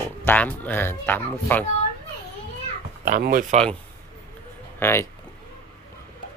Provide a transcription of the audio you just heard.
8, 80 phân, 80 phân, 2.